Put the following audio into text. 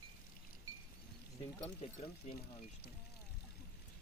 శంఖం చక్రం శ్రీ మహావిష్ణు.